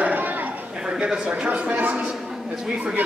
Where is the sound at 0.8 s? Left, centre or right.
Centre.